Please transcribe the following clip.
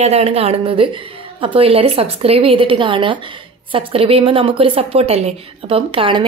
അതാണ് കാണുന്നത്. അപ്പോൾ എല്ലാവരും സബ്സ്ക്രൈബ് ചെയ്തിട്ട് കാണുക. സബ്സ്ക്രൈബ് ചെയ്യുമ്പോൾ നമുക്കൊരു സപ്പോർട്ടല്ലേ. അപ്പം കാണുന്ന.